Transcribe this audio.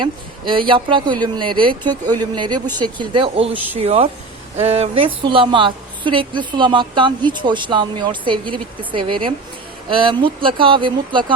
Yaprak ölümleri, kök ölümleri bu şekilde oluşuyor. Ve sulama, sürekli sulamaktan hiç hoşlanmıyor sevgili bitki severim. Mutlaka ve mutlaka.